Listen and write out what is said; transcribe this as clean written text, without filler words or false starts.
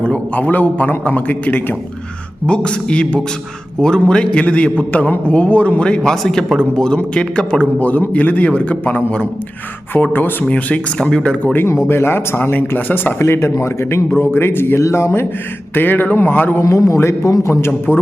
அவ்வளவு பணம் நமக்கு கிடைக்கும். Books, e books. ஒரு முறை எழுதிய புத்தகம் ஒவ்வொரு முறை வாசிக்கப்படும் போதும் கேட்கப்படும் போதும் எழுதியவருக்கு பணம் வரும். Photos, musics, computer coding, mobile apps, online classes, affiliated marketing, brokerage எல்லாமே தேடலும் ஆர்வமும் உழைப்பும் கொஞ்சம்.